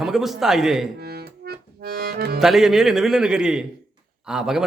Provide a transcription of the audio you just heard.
ಘಮಘಮಿಸ್ತಾ ಇದೆ. ತಲೆಯ ಮೇಲೆ ನವಿಲಿನ ಗರಿ. ಆ ಭಗವಂತ.